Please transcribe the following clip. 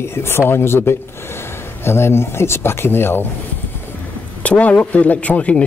It fines a bit and then it's back in the hole. To wire up the electronic ignition